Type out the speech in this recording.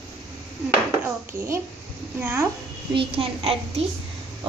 Okay, now we can add the